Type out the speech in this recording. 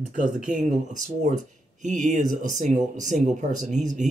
Because the King of Swords, he is a single person.